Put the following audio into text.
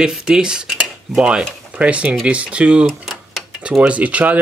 Lift this by pressing these two towards each other.